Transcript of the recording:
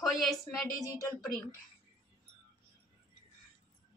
ये इसमें digital print.